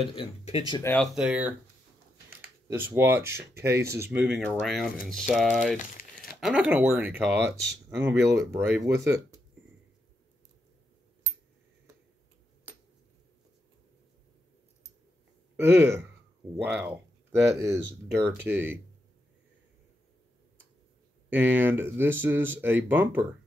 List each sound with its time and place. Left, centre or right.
0.0 s speech: left
0.9 s speech: centre
2.7 s speech: centre
15.5 s speech: centre
21.3 s speech: centre